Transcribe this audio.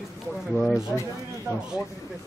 Važi. Važi.